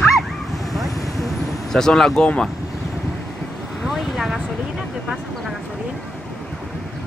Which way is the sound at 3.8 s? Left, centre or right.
Centre.